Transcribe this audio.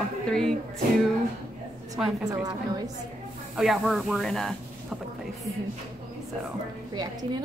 3, 2, 1. Sorry, noise. Oh yeah, we're in a public place. So reacting.